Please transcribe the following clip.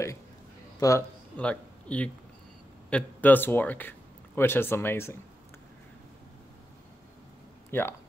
But like it does work, which is amazing. Yeah.